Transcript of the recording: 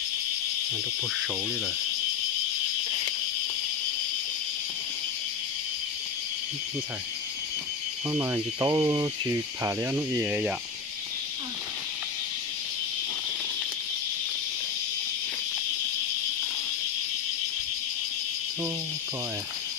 Nó bố sầu đi rồi. Không sai. Hôm nay chỉ tao chỉ thả đi ăn gì vậy ạ? Ô, coi.